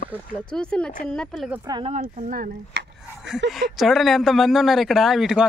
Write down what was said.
చూసిన చిన్న పిల్లగా ప్రాణం అంటున్నాను. చూడండి ఎంతమంది ఉన్నారు ఇక్కడ వీటి కోసం.